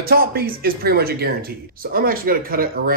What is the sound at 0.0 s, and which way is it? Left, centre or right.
Speech, right.